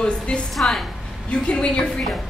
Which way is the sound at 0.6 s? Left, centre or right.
Centre.